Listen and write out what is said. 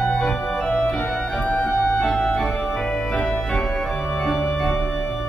(no speech)